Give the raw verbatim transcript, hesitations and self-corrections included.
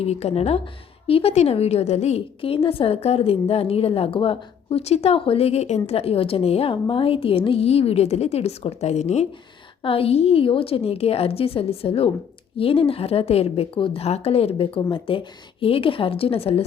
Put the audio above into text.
V Kannada. ಇವತ್ತಿನ ವಿಡಿಯೋದಲ್ಲಿ ಕೇಂದ್ರ ಸರ್ಕಾರದಿಂದ ನೀಡಲಾಗುವ ಉಚಿತ ಹೊಲಿಗೆ ಯಂತ್ರ ಯೋಜನೆಯ ಮಾಹಿತಿಯನ್ನು ಈ ವಿಡಿಯೋದಲ್ಲಿ ತಿಳಿಸ್ಕೊಡ್ತಾ ಇದ್ದೀನಿ. ಈ ಯೋಜನೆಗೆ ಅರ್ಜಿ ಸಲ್ಲಿಸಲು ಏನೇನು ಅರ್ಹತೆ ಇರಬೇಕು, ದಾಖಲೆ ಇರಬೇಕು ಮತ್ತು ಹೇಗೆ ಅರ್ಜಿನ ಸಲ್ಲಿಸ್.